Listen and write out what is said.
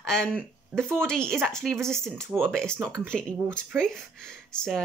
The 4D is actually resistant to water, but it's not completely waterproof. So.